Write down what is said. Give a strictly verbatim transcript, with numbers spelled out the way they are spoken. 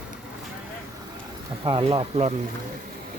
สะพานรอบร่อน